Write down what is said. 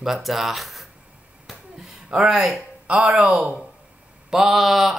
But alright, auto. Bar.